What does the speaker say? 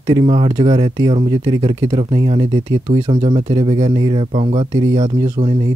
तेरी माँ हर जगह रहती है और मुझे तेरे घर की तरफ नहीं आने देती है। तू ही समझा, मैं तेरे बगैर नहीं रह पाऊंगा। तेरी याद मुझे सोने नहीं।